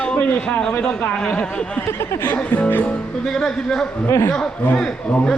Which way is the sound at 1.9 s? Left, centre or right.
Left.